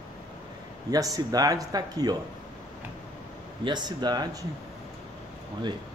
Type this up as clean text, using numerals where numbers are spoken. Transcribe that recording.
E a cidade tá aqui, ó. E a cidade, olha aí.